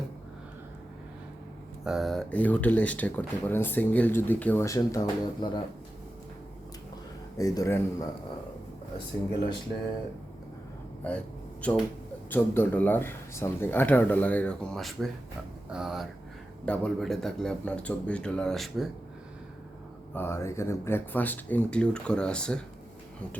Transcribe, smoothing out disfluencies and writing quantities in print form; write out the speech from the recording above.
এই হোটেলে স্টে করতে পারেন। সিঙ্গেল যদি কেউ আসেন তাহলে আপনারা এই ধরেন সিঙ্গেল আসলে $14 সামথিং, $18 এরকম আসবে। আর ডাবল বেডে থাকলে আপনার $24 আসবে। আর এখানে ব্রেকফাস্ট ইনক্লুড করা আছে।